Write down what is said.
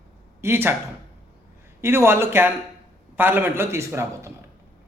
ఈ చట్టం ఇది వాళ్ళు పార్లమెంట్లో తీసుకురాబోతున్నారు.